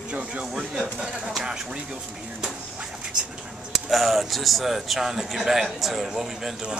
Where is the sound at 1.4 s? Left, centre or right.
Centre.